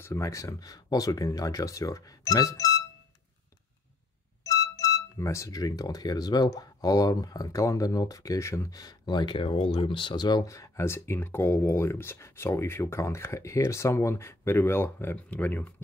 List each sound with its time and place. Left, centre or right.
0.0 s speech: left
4.4 s speech: left
8.7 s speech: left
10.5 s speech: left
15.1 s speech: centre